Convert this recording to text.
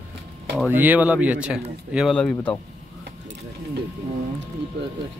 और ये वाला भी अच्छा है, ये वाला भी बताओ।